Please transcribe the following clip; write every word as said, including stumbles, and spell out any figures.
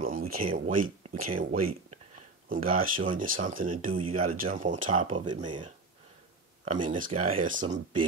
We can't wait. We can't wait. When God's showing you something to do, you gotta jump on top of it, man. I mean, this guy has some big